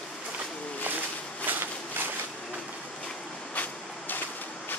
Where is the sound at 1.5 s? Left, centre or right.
Right.